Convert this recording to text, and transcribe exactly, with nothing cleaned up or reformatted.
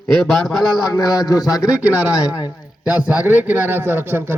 हे भारताला लागणारा जो सागरी किनारा आहे, त्या सागरी किनाऱ्याचं रक्षण.